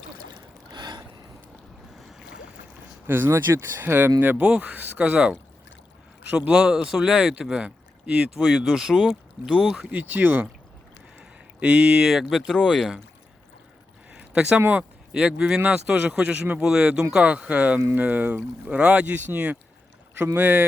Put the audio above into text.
Значить, Бог сказав, що благословляю тебе і твою душу, дух і тіло. І якби троє. Так само, якби він нас теж хоче, щоб ми були в думках радісні, щоб ми.